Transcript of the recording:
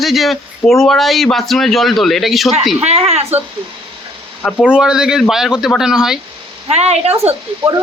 যে পড়ুয়ারাই বাথরুমের জল তোলে, এটা কি সত্যি? হ্যাঁ হ্যাঁ, সত্যি। আর পড়ুয়ারাদেরকে বাজার করতে পাঠানো হয়? হ্যাঁ, এটাও সত্যি।